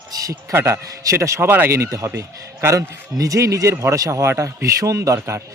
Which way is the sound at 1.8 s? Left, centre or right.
Right.